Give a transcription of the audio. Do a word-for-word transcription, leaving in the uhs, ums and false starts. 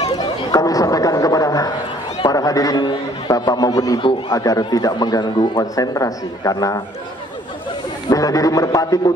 Kami sampaikan kepada para hadirin Bapak maupun Ibu agar tidak mengganggu konsentrasi, karena bela diri merpati putih.